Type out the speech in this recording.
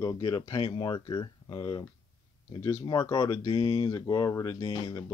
Go get a paint marker and just mark all the dings and go over the dings and.